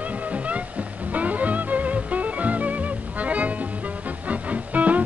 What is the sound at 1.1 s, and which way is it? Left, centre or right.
Music, right.